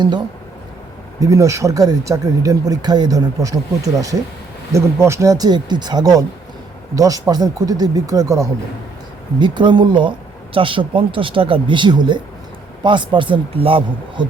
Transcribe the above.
বিভিন্ন সরকারি চাকরির রিটেন পরীক্ষায় এই ধরনের প্রশ্ন প্রচুর আসে। দেখুন, প্রশ্নে আছে একটি ছাগল 10% ক্ষতিতে বিক্রয় করা হলো, বিক্রয় মূল্য 450 টাকা বেশি হলে 5% লাভ হতো।